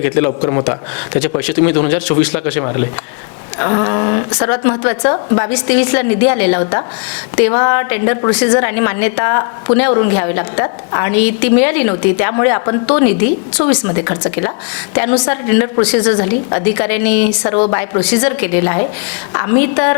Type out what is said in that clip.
घेतलेला उपक्रम होता, त्याचे पैसे तुम्ही 2024ला कसे मारले? सर्वात महत्त्वाचं, 22-23ला निधी आलेला होता, तेव्हा टेंडर प्रोसिजर आणि मान्यता पुण्यावरून घ्यावी लागतात आणि ती मिळाली नव्हती. त्यामुळे आपण तो निधी 24मध्ये खर्च केला. त्यानुसार टेंडर प्रोसिजर झाली, अधिकाऱ्यांनी सर्व बाय प्रोसिजर केलेलं आहे. आम्ही तर.